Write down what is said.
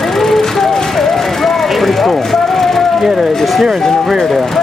Pretty cool. Yeah, the steering's in the rear there.